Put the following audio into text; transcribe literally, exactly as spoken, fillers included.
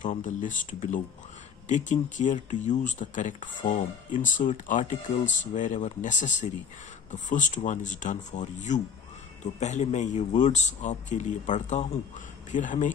From the list below, taking care to use the correct form. Insert articles wherever necessary. The first one is done for you. तो पहले मैं ये words आपके लिए पढ़ता हूँ, फिर हमें।